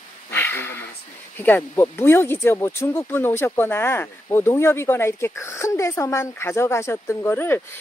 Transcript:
네, 그런 것만 했습니다. 그러니까 뭐 무역이죠. 뭐 중국분 오셨거나 뭐 농협이거나 이렇게 큰 데서만 가져가셨던 거를.